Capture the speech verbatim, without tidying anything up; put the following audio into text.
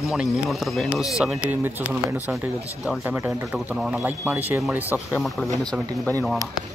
Morning. ನೀವು ನೋಡ್ತಾರೆ Venu seven TV ಮಿರ್ಚು Venu seven TV ಜೊತೆ ಚಿಂತಾಮಣಿ ಟೊಮೆಟೊ ಎಂಟು ಹೋಗುತ್ತೆ ನೋಡೋಣ. ಲೈಕ್ ಮಾಡಿ, ಶೇರ್ ಮಾಡಿ, ಸಬ್ಸ್ಕ್ರೈಬ್ ಮಾಡ್ಕೊಳ್ಳಿ ವೇಣು ಸೆವೆನ್ ಟಿವಿ. ಬನ್ನಿ ನೋಡೋಣ.